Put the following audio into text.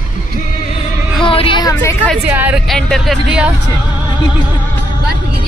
और ये हमने खजियार एंटर कर दिया।